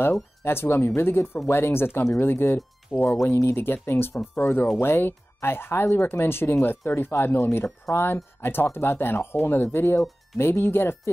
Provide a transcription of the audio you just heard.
That's going to be really good for weddings. That's going to be really good for when you need to get things from further away. I highly recommend shooting with 35mm prime. I talked about that in a whole nother video. Maybe you get a